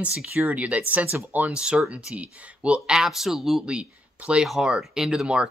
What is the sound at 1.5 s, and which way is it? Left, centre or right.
Speech, centre.